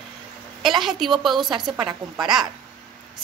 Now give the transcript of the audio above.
El adjetivo puede usarse para comparar.